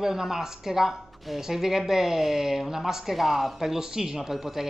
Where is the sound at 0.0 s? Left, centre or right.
Centre.